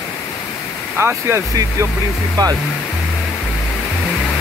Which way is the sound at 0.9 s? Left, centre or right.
Right.